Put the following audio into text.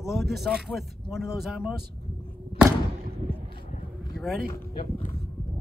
Load this up with one of those ammos. You ready? Yep.